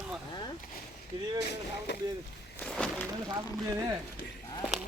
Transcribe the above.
இதுவே என்னால சாப்பிட முடியாது, என்னால சாப்பிட முடியாது.